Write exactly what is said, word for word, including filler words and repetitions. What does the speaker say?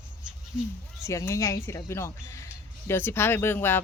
อืมเสียงใหญ่ๆสิล่ะพี่น้อง เดี๋ยวสิพาไปเบิ่งว่า